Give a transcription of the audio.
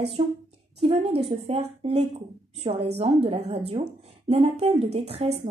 Qui venait de se faire l'écho sur les ondes de la radio d'un appel de détresse.